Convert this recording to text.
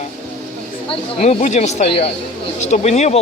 Мы будем стоять, чтобы не было.